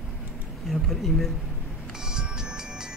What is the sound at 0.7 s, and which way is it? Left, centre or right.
Speech, centre.